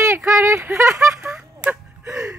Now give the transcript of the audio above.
It, Carter.